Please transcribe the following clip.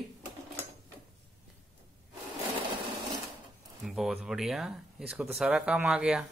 बहुत बढ़िया, इसको तो सारा काम आ गया।